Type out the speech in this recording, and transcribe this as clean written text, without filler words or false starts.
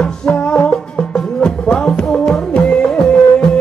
عشا اللقطة صورني.